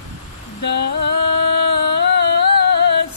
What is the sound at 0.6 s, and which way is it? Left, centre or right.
Rain on surface, left.